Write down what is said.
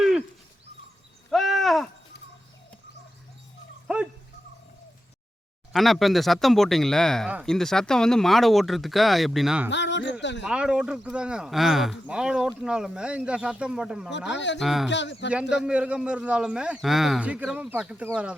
அண்ணா, இப்போ இந்த சத்தம் போட்டிங்களே, இந்த சத்தம் வந்து மாடை ஓட்டுறதுக்கா எப்படின்னா? மாடு ஓட்டுறதுக்கு தாங்க. மாடு ஓட்டுனாலுமே இந்த சத்தம் போட்டோம்னா எந்த மிருகம் இருந்தாலுமே சீக்கிரமா பக்கத்துக்கு வராது.